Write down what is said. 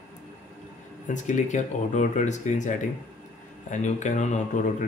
Then click here auto rotate screen setting and you can on auto rotate.